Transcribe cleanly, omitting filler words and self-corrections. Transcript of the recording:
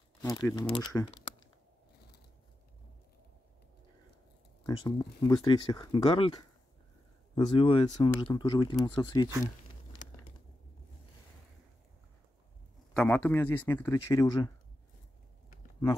Вот видно малыши. Конечно, быстрее всех Гарольд развивается, он уже там тоже выкинул соцветия. Томаты у меня здесь некоторые черри уже.